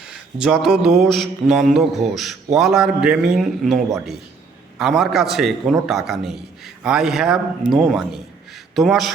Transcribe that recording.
যত দোষ Nanda Ghosh. All are blaming nobody. আমার কাছে কোনো টাকা নেই। I have no money. তোমার।